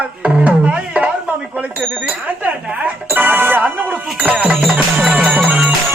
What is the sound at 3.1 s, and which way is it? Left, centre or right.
Speech, right.